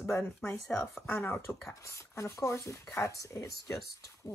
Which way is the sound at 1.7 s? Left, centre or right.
Left.